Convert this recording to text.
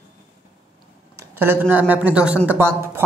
चलो तो मैं अपने दोस्तों से बात।